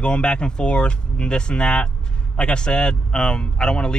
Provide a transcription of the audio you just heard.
Going back and forth and this and that. Like I said, I don't want to leave.